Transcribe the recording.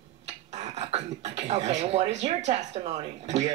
I can't answer. Okay, and what is your testimony? We